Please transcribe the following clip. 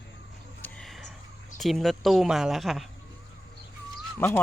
ทีมรถตู้มาแล้วค่ะ มาฮอ